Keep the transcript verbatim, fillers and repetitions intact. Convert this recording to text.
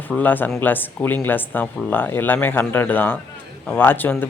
ஃபுல்லாக sunglass, cooling glass தான் ஃபுல்லாக. எல்லாமே ஹண்ட்ரட் தான். வாட்ச் வந்து.